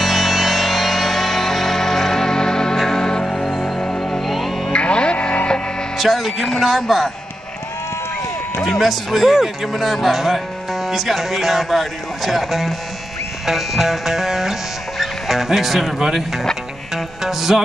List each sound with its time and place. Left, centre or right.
0.0 s music: centre
3.3 s music: centre
4.7 s music: left
5.9 s speech: centre
8.5 s speech: centre
13.5 s music: centre
16.9 s music: centre